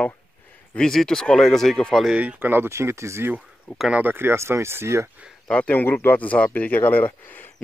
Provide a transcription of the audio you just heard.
Visite os colegas aí que eu falei aí, o canal do Tinga Tizil, o canal da Criação e Cia, tá? Tem um grupo do WhatsApp aí que a galera